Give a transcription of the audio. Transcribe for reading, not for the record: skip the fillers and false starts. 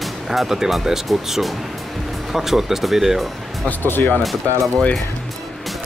Hätätilanteessa kutsuu. Kaksiulotteista videoa. Tosiaan, että täällä voi.